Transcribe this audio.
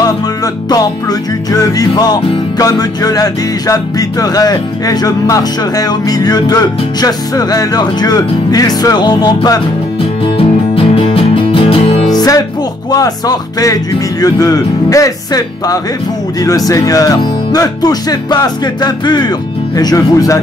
Sommes le temple du Dieu vivant. Comme Dieu l'a dit, j'habiterai et je marcherai au milieu d'eux. Je serai leur Dieu, ils seront mon peuple. C'est pourquoi sortez du milieu d'eux et séparez-vous, dit le Seigneur. Ne touchez pas ce qui est impur, et je vous